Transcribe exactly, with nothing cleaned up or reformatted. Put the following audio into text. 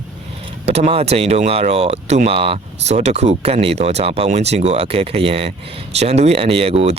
ပထမအကြိမ်တုန်းကတော့သူ့မှာဇောတစ်ခုကပ်နေသောကြောင့်ပတ်ဝန်းကျင်ကိုအကဲခတ်ရန်ရန်သူ၏အန္တရာယ်ကို။